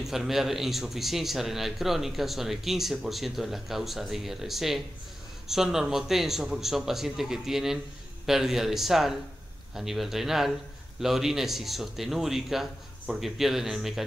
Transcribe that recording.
Enfermedad e insuficiencia renal crónica son el 15% de las causas de IRC. Son normotensos porque son pacientes que tienen pérdida de sal a nivel renal. La orina es isostenúrica porque pierden el mecanismo.